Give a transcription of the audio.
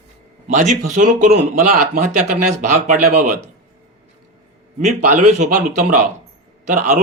माझी फसवणूक करून मला आत्महत्या करण्यास भाग पाडल्याबाबत मी पालवे सोपान उत्तमराव तर आरोप.